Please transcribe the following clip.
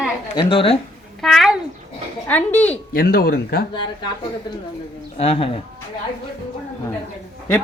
எந்த ஊர்? அண்டி. எந்த ஊருங்கக்கா? ஆஹா.